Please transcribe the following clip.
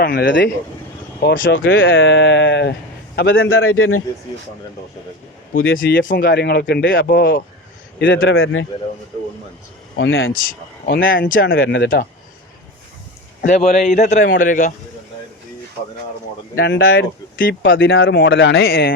ആണല്ലേ ഇത്? ഓവർഷോക്ക്. അപ്പോൾ ഇതെന്താ റേറ്റ് തന്നെ? CF ആണ് 2 വർഷത്തേക്ക്. പുതിയ CFും കാര്യങ്ങളൊക്കെ ഉണ്ട്. അപ്പോൾ ഇത് എത്ര വരുന്നത്? വില വന്നിട്ട് 1.5. 1.5, 1.5 ആണ് വരുന്നത് കേട്ടോ. അതേപോലെ ഇതെത്ര മോഡലേക്കാ? 2016 മോഡൽ. 2016 മോഡലാണ്.